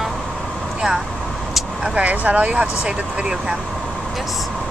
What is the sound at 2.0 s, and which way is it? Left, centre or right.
Speech, right.